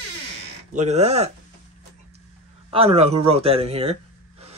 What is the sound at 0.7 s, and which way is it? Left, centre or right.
Speech, centre.